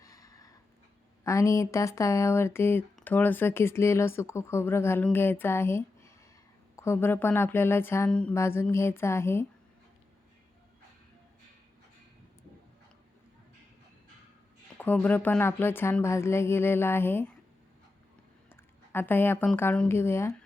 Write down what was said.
आणि त्याच तव्यावरती थोडंसं किसलेलं सुकं खोबरं घालून घ्यायचं आहे. खोबरं पण आपल्याला छान भाजून घ्यायचं आहे. खोबरं पण आपलं छान भाजलं गेलेलं आहे. आता हे आपण काढून घेऊया.